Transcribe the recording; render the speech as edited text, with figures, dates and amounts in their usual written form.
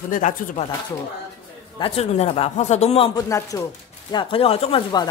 근데 나초 줘봐, 나초. 나초 좀 내놔봐. 황사 너무 안 본 나초. 야, 건영아, 조금만 줘봐.